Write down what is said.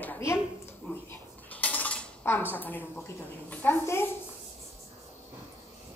Bien, muy bien. Vamos a poner un poquito de lubricante.